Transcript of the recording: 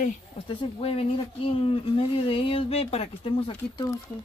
Usted se puede venir aquí en medio de ellos, ve, para que estemos aquí todos juntos.